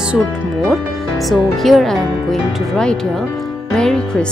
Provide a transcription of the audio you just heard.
Suit more. So here I am going to write here Merry Christmas.